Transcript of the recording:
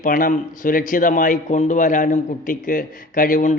പണം സുരക്ഷിതമായി കൊണ്ടുവരാനും കുട്ടിക്ക് കഴിവുണ്ട്.